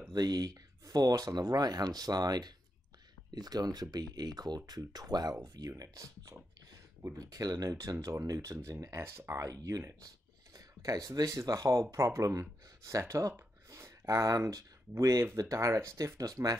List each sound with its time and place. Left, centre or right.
0.1 s speech: right
13.7 s a sound: right
14.0 s speech: right